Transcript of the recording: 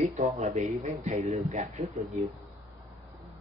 Biết con là bị mấy ông thầy lường gạt rất là nhiều.